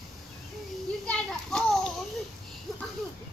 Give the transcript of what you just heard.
You guys are old.